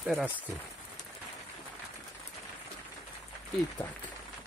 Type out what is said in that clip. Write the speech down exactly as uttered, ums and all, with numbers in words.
Teraz tu. I tak.